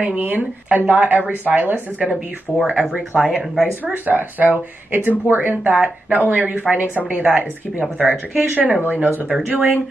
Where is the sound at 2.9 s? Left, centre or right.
Right.